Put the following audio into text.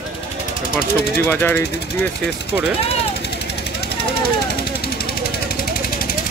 এরপর সবজি বাজার এই দিক দিয়ে শেষ করে।